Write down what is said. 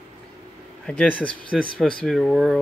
I guess this is supposed to be the world.